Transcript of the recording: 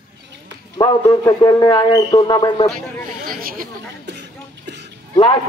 बहुत दूर से खेलने आए हैं इस टूर्नामेंट में। लास्ट।